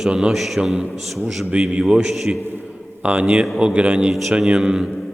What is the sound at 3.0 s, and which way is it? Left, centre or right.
A man's voice, centre.